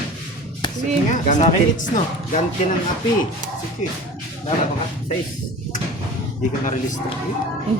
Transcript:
Sige nga, sa akin it's no. Ganti ng api. Sige. Dapat Size. Hindi ko na-release to.